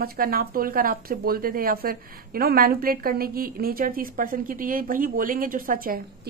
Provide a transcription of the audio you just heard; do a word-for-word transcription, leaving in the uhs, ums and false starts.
कर नाप तोल कर आपसे बोलते थे या फिर you know manipulate करने की नेचर थी इस पर्सन की, तो ये वही बोलेंगे जो सच है।